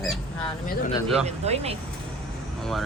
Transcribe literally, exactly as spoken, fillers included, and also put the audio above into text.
હા, અને મેં તો અને જો. ધોઈ નાખી. અમારે.